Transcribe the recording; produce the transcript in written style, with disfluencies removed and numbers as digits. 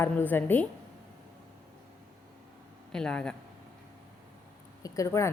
Arm loose అండి. ఇలాగా ఇక్కడ కూడా.